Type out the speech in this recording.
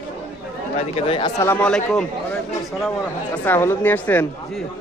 এদিকে যাই। আসসালামু আলাইকুম। চাচা, হলুদ নিয়ে আসছেন? জি।